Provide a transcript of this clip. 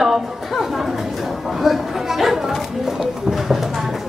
哦。